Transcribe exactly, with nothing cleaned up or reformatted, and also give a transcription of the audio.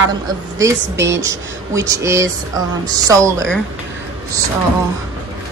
Bottom of this bench, which is um, solar. So.